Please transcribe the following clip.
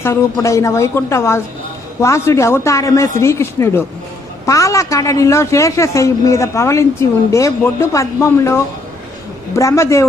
స్వరూపుడైన వైకుంఠ వాసుడి అవతారమే శ్రీకృష్ణుడు. పాలకడలిలో శేషశయ్య మీద పవలించి ఉండే బొడ్డు పద్మంలో బ్రహ్మదేవుడు.